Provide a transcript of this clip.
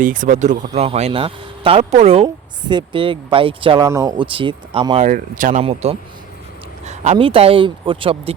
Risk বা দুর্ঘটনা হয় না। তারপরেও সেফে বাইক চালানো উচিত আমার জানা মতো। আমি তাই সব দিক।